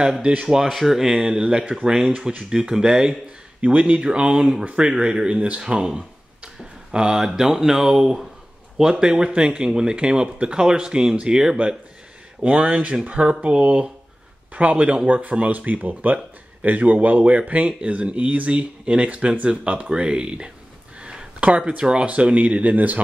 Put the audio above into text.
Have dishwasher and electric range, which you do convey. You would need your own refrigerator in this home. Don't know what they were thinking when they came up with the color schemes here, but orange and purple probably don't work for most people. But as you are well aware, paint is an easy, inexpensive upgrade. Carpets are also needed in this home.